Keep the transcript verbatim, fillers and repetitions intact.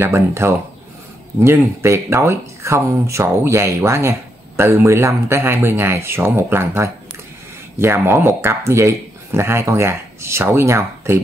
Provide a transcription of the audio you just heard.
Là bình thường, nhưng tuyệt đối không sổ dày quá nha, từ mười lăm tới hai mươi ngày sổ một lần thôi. Và mỗi một cặp như vậy là hai con gà sổ với nhau thì.